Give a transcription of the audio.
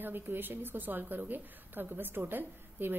हम इक्वेशन इसको सॉल्व करोगे तो आपके पास टोटल।